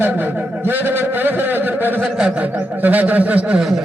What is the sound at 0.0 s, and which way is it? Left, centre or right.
Speech, right.